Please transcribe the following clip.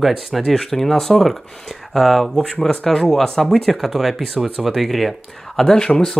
Ругайтесь, надеюсь, что не на 40. В общем, расскажу о событиях, которые описываются в этой игре. А дальше мы с